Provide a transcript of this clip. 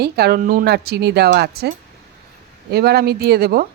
কারণ নুন আর চিনি দেওয়া আছে। এবার আমি দিয়ে দেব।